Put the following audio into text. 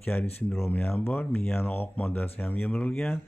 Chiari sindromi ham bor, miyani oq moddasi ham yemirilgan.